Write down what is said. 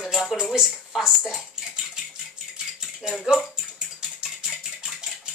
I've got to whisk faster. There we go.